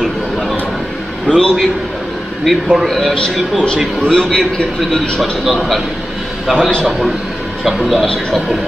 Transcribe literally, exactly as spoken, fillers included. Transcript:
মানে প্রয়োগিক নির্ভর শিল্প, সেই প্রয়োগের ক্ষেত্রে যদি সচেতন থাকে তাহলে সফল সাফল্য আসে, সফল।